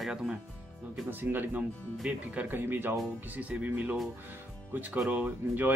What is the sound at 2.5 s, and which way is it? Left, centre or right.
A man's voice, right.